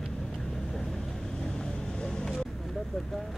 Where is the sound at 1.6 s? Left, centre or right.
Centre.